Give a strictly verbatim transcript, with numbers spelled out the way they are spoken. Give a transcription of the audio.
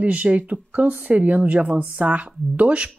Jeito canceriano de avançar dois